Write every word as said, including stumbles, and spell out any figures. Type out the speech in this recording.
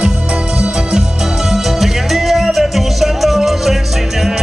En el día de tu santo Cecilia.